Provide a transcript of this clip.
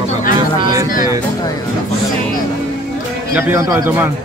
Platillos siguientes. ¿Ya pidieron todo de tomar?